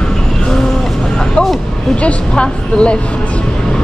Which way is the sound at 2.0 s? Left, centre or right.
Left.